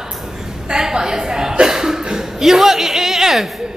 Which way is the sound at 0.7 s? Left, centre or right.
Centre.